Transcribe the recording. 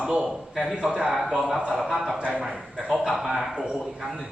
โลกแทนที่เขาจะยอมรับสารภาพกลับใจใหม่ แต่เขากลับมาโกหกอีกครั้งหนึ่ง